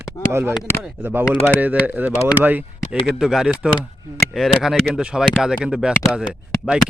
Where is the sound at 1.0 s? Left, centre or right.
Right.